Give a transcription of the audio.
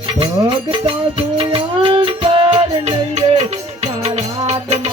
ભગતા શું અંતર નહીં રે. મારા.